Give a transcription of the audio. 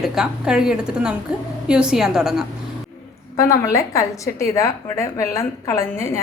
എടുക്കാം. കഴുകിയെടുത്തിട്ട് നമുക്ക് യൂസ് ചെയ്യാൻ തുടങ്ങാം. അപ്പം നമ്മളെ കൽച്ചട്ടി ഇതാ ഇവിടെ വെള്ളം കളഞ്ഞ് ഞാൻ.